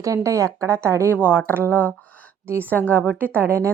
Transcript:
ఎందుకంటే ఎక్కడ తడి వాటర్లో తీసాం కాబట్టి తడి అనేది.